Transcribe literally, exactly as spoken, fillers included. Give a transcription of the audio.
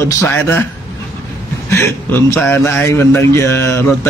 នសែនណា ហ៊ុនសែនឯងមិនដឹងជារត់។